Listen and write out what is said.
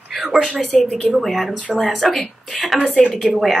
Or should I save the giveaway items for last? Okay, I'm gonna save the giveaway